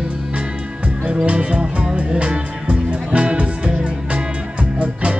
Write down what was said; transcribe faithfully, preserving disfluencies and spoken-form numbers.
It was a holiday, and I was there. A couple.